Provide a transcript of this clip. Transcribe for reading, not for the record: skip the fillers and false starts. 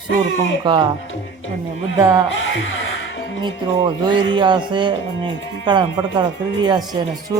સુરપંખા અને બધા મિત્રો જોઈ રહ્યા છે અને કીકાડા પડકારા કરી રહ્યા છે અને સુર.